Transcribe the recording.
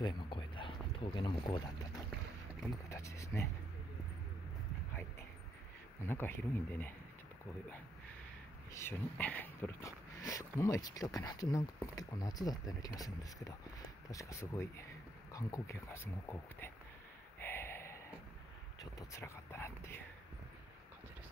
山越えた峠の向こうだったという形ですね。はい。中広いんでね、ちょっとこういう一緒に撮ると。この前来たかな、ちょっとなんか結構夏だったような気がするんですけど、確かすごい観光客がすごく多くて、ちょっと辛かったなっていう感じです。